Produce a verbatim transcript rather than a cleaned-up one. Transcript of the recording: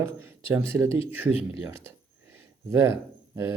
Cəmsi elədi iki yüz milyard. Və e,